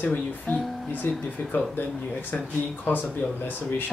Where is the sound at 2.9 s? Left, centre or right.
Left.